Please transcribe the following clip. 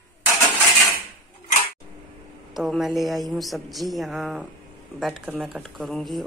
तो मैं ले आई हूँ सब्जी, यहाँ बैठकर मैं कट करूँगी।